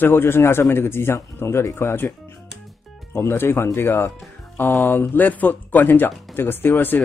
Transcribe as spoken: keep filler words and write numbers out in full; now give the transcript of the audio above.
最后就剩下上面这个机箱，从这里扣下去。我们的这一款这个呃 Leadfoot 光前脚，这个 Zero Series。